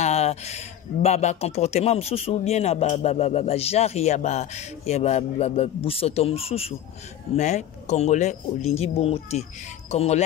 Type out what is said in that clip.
Bacomportement mosusu ou bien na bagenre ya busoto mosusu. Mais Congolais olingi bongo te. Congolais.